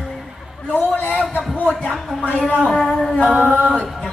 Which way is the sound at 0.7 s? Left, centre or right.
Left.